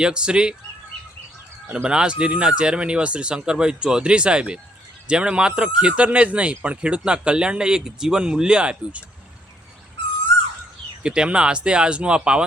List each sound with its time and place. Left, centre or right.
0.0 s speech: centre
1.7 s speech: centre
11.0 s speech: centre